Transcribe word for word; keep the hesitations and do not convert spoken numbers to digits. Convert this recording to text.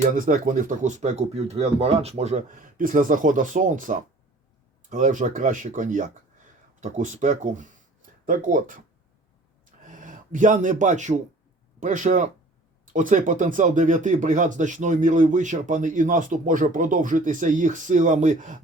Я не знаю, як вони в таку спеку п'ють Гленморанж, може, після заходу сонця, але вже краще коньяк в таку спеку. Так от, я не бачу, перше, оцей потенціал дев'яти бригад значною мірою вичерпаний, і наступ може продовжитися їх силами.